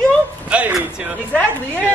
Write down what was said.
Hey, chill. Exactly, yeah.